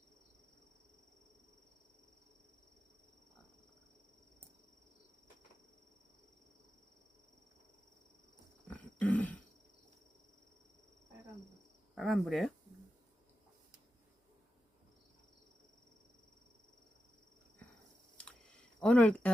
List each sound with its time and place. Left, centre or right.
8.6 s a sound: centre
11.9 s speech: centre
18.8 s speech: centre